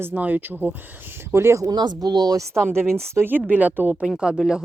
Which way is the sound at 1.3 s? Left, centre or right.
Right.